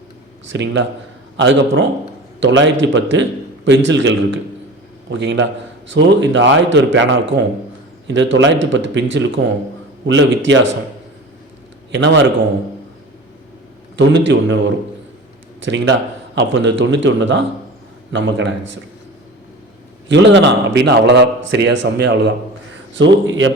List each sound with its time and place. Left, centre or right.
0.5 s a man's voice: right
11.9 s a man's voice: right
13.9 s a man's voice: right
20.1 s a man's voice: right